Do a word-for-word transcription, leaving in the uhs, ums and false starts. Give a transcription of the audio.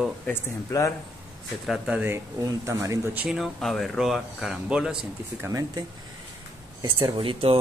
Este ejemplar se trata de un tamarindo chino, Averrhoa carambola científicamente. Este arbolito.